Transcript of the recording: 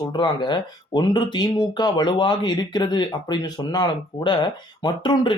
சொல்றாங்க. ஒன்று திமுக வலுவாக இருக்கிறது அப்படின்னு சொன்னாலும் கூட, மற்றொன்று.